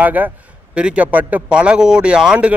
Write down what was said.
பிரிக்கப்பட்டு பல கோடி ஆண்டுகள்.